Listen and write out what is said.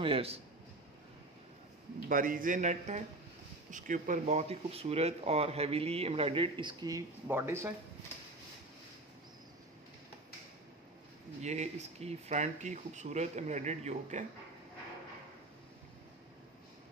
बारीज़े net है, उसके ऊपर बहुत ही खूबसूरत और हैवीली एम्ब्रॉयडर्ड इसकी बॉडीस है। ये इसकी फ्रंट की खूबसूरत एम्ब्रॉयडर्ड योक है।